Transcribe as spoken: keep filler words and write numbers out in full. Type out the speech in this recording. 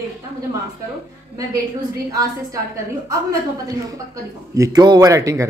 देखता, मुझे माफ करो, मैं weight lose drink आज से स्टार्ट कर रही हूँ। अब मैं तुम्हें पतली होकर पक्का दिखाऊंगी। ये क्यों ओवर एक्टिंग कर?